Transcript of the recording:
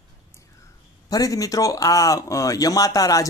ફરીથી મિત્રો, આ યમાતા રાજા.